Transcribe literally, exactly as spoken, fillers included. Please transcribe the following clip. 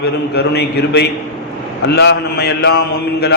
பெரும் கருணை கிருபை. அல்லாஹ் நம்மை எல்லாம் மோமின்களா.